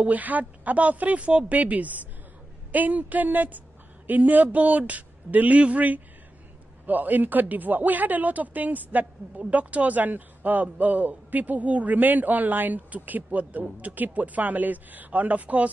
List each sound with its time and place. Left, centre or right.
0.0 s speech: right